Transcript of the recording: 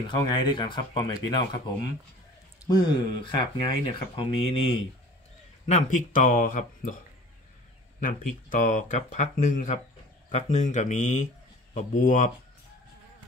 ข้าวงายด้วยกั๋นครับ ป้อแม่ปี้น้องครับผม มื้อคาบงายเนี่ยครับ เฮามีนี่ น้ำพริกตอครับ น้ำพริกตอกับผักนึ่งครับ ผักนึ่งก็มีบะบวบ